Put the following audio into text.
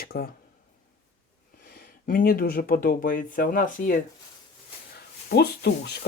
Мені дуже подобається. У нас є пустушка.